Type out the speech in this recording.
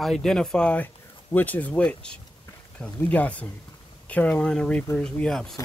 Identify which is which, because we got some Carolina Reapers, we have some.